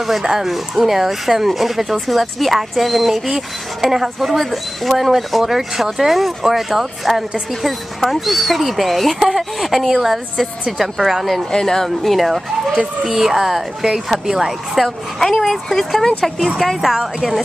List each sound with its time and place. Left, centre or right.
0.2 s speech: centre
11.5 s speech: centre
14.8 s speech: centre
16.4 s speech: centre